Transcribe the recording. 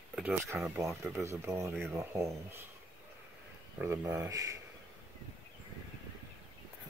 It does kind of block the visibility of the holes or the mesh.